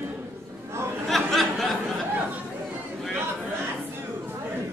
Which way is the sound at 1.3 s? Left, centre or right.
Centre.